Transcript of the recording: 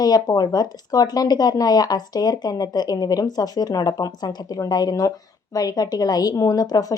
പോൾവർത്ത്, സ്കോട്ട്ലൻഡുകാരനായ അസ്റ്റെയർ കന്നത്ത് എന്നിവരും സഫീറിനോടൊപ്പം സംഘത്തിലുണ്ടായിരുന്നു. വഴികാട്ടികളായി മൂന്ന്.